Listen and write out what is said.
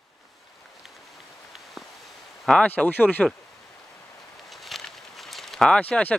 Așa, ușor, ușor. Așa, așa,